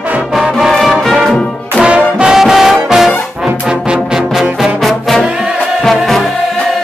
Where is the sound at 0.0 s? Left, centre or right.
Right.